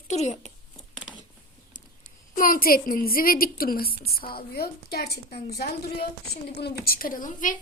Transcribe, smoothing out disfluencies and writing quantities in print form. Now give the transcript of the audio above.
Duruyor. Monte etmenizi ve dik durmasını sağlıyor. Gerçekten güzel duruyor. Şimdi bunu bir çıkaralım ve